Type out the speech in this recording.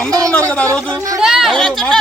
అందరూ ఉన్నారు కదా ఆ రోజు. ఎవరు?